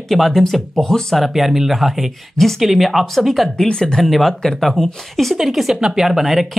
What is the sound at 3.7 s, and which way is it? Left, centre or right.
Speech, left.